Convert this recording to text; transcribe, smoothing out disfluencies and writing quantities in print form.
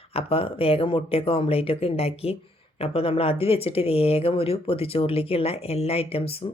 അപ്പോൾ വേഗം മുട്ടയൊക്കെ ഓംലേറ്റൊക്കെ ഉണ്ടാക്കി. അപ്പോൾ നമ്മൾ അത് വെച്ചിട്ട് വേഗം ഒരു പൊതിച്ചോറിലേക്കുള്ള എല്ലാ ഐറ്റംസും.